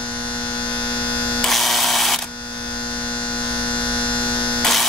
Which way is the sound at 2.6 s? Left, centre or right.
Left.